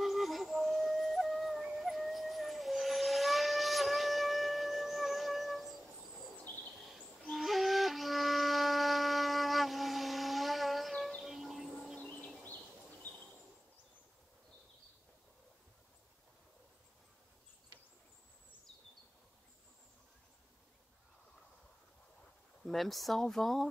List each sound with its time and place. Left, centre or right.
0.0 s flute: centre
1.6 s howl: centre
6.4 s owl: left
6.9 s wind instrument: centre
11.2 s music: centre
12.0 s a sound: left
22.7 s speech: centre